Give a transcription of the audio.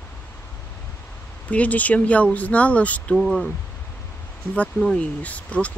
Прежде чем я узнала, что в одной из прошлых